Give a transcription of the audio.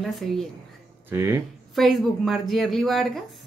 La sé bien. Sí. Facebook, Margerly Vargas.